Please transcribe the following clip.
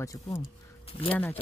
가지고 미안할.